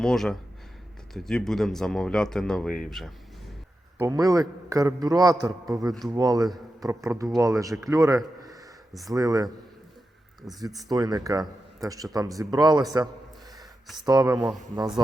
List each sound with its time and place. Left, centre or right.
0.0 s speech: centre
3.9 s a man's voice: centre
10.4 s speech: centre
10.8 s a man's voice: centre
14.3 s speech: centre